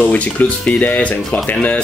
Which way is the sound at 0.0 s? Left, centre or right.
Left.